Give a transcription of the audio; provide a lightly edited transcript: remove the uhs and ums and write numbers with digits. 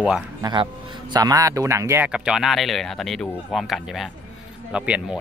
นะครับ สามารถดูหนังแยกกับจอหน้าได้เลยนะตอนนี้ดูพร้อมกันใช่ไหมฮะ เราเปลี่ยนโหมด